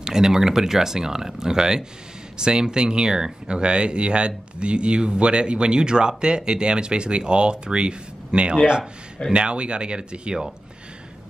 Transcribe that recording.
And then we're gonna put a dressing on it, okay? Same thing here, okay? You had, when you dropped it, it damaged basically all three nails. Yeah. Now we gotta get it to heal.